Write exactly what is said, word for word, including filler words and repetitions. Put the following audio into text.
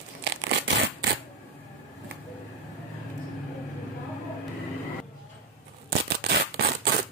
(no speech)